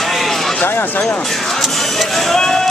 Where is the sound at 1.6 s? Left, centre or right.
Centre.